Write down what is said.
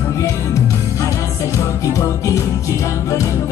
Muy bien, harás el hokey pokey girando en el lugar.